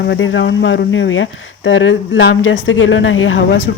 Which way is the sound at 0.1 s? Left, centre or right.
Left.